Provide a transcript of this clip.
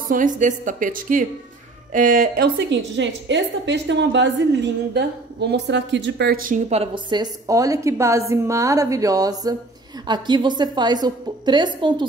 Desse tapete aqui, é o seguinte, gente, esse tapete tem uma base linda, vou mostrar aqui de pertinho para vocês. Olha que base maravilhosa. Aqui você faz o 3.0.